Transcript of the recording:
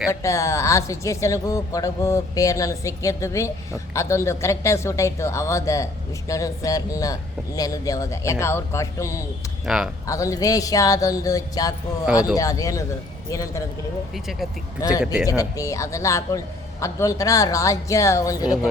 But ಆ ಸಿಚುಯೇಷನ್ಗೂ Kodagu peer ನನಗೆ ಸಿಕ್ಕಿದ್ದು ಬಿ ಅದೊಂದು ಕರೆಕ್ಟಾಗಿ ಸೂಟ್ ಆಯಿತು. ಅವಾಗ ವಿಷ್ಣುವರ್ಧನ್ ಸರ್ನ ನೆನದೆ ಅವಾಗ, ಯಾಕೆ ಅವ್ರ ಕಾಸ್ಟ್ಯೂಮ್, ಅದೊಂದು ವೇಷ, ಅದೊಂದು ಚಾಕು, ಅಂದ್ರೆ ಅದೇನದು, ಏನಂತಾರೆ ಅದಕ್ಕೆ ನೀವು? ಬೀಚಕತ್ತಿ. ಬೀಚಕತ್ತಿ, ಬೀಚಕತ್ತಿ ಅದೆಲ್ಲ ಹಾಕೊಂಡು ಅದೊಂಥರ ರಾಜ್ಯ ಒಂದು ಇದು.